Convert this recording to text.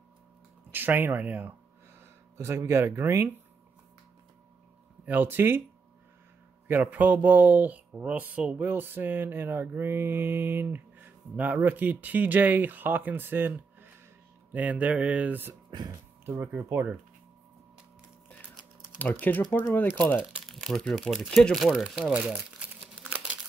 Train right now. Looks like we got a green LT. We got a Pro Bowl Russell Wilson and our green, not rookie, TJ Hockenson. And there is the rookie reporter. Or kids reporter? What do they call that? Rookie reporter. Kids reporter. Sorry about that.